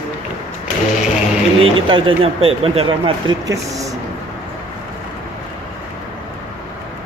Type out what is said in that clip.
Ini kita udah nyampe Bandara Madrid, guys.